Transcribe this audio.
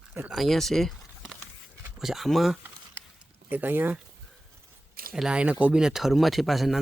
એક અહીંયા છે, પછી આમાં એક અહીંયા. એટલે આ એના કોબીના થરમાંથી પાસે.